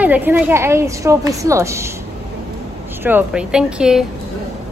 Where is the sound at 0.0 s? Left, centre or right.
Centre.